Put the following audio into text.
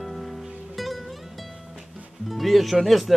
Вие што не сте.